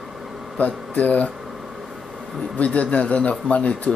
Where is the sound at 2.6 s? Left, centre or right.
Left.